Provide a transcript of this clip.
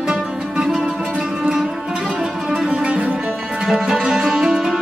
(no speech)